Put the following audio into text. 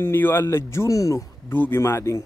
Yo Allah junnu duuɓi maa ɗin.